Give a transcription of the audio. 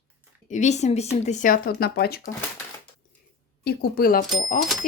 8,80 одна пачка. І купила по акції.